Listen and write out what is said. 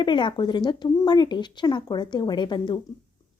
ಬೇಳೆ ಹಾಕೋದ್ರಿಂದ ತುಂಬಾ ಟೇಸ್ಟ್ ಚೆನ್ನಾಗಿ ಕೊಡುತ್ತೆ ವಡೆ ಬಂದು.